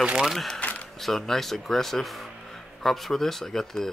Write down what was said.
One, so nice aggressive props for this. I got the